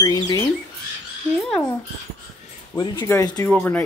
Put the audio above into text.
Green Bean. Yeah. What did you guys do overnight?